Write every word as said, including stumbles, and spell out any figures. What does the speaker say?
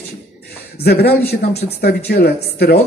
Zebrali się tam przedstawiciele stron.